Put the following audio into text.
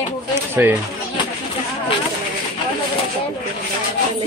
Sí.